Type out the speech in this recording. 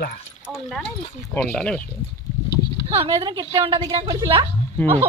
ଅଣ୍ଡା ନାଇଁ ବେଶୀ। ଅଣ୍ଡା ନାଇଁ ବେଶୀ। ଆମେ ଏଦିନ କେତେ ଅଣ୍ଡା ଦେଇକିନା କରିଥିଲା।